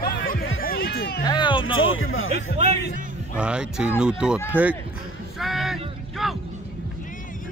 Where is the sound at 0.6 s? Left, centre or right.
Left.